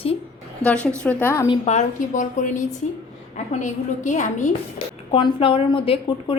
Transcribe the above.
দর্শক শ্রোতা, আমি 12টি বল করে নিয়েছি। এখন এগুলোকে আমি কর্নফ্লাওয়ারের মধ্যে কোট করে।